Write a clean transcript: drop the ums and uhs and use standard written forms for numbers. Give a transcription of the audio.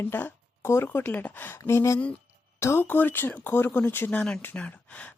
కోరుకోవట్లేడ, నేనెంతో కోరుకొనుచున్నాను అంటున్నాడు.